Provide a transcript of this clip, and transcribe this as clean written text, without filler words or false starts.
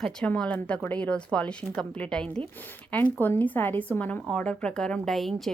కచ్చమాల్ అంతా కూడా ఈరోజు పాలిషింగ్ కంప్లీట్ అయింది. అండ్ కొన్ని శారీస్ మనం ఆర్డర్ ప్రకారం డైయింగ్.